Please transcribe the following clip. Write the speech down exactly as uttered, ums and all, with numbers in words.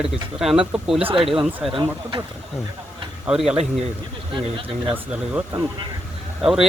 ಗಾಡಿ ಅನ್ನೋದಕ್ಕೆ ಪೊಲೀಸ್ ಗಾಡಿ ಒಂದು ಸೈರನ್ ಮಾಡ್ಕೊತ ಬರ್ತಾರೆ. ಅವರಿಗೆಲ್ಲ ಹಿಂಗೆ ಇದೆ, ಹಿಂಗೆ ಐತ್ರಿ, ಹಿಂಗೆ ಹಸ್ದಲ್ಲ ಇವತ್ತು ಅಂತ ಅವ್ರು.